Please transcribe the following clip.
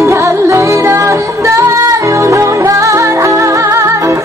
Got laid out and died, no, not I.